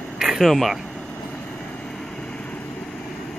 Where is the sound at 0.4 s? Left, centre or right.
Centre.